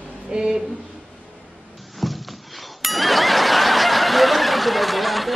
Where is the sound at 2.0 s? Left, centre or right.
Centre.